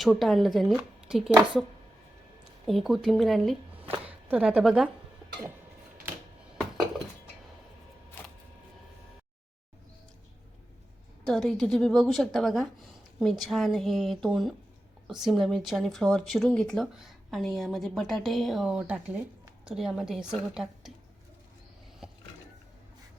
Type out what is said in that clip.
छोटं आणलं त्यांनी, ठीक आहे, असो. ही कोथिंबीर आणली. तर आता बघा, तर इथे तुम्ही बघू शकता बघा, मी छान हे दोन सिमला मिरची आणि फ्लॉवर चिरून घेतलं आणि यामध्ये बटाटे टाकले. तर यामध्ये हे सगळं टाकते.